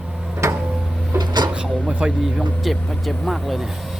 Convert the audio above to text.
เข่าไม่ค่อยดีพี่น้องเจ็บเจ็บมากเลยเนี่ย